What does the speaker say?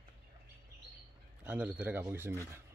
안으로 들어가 보겠습니다.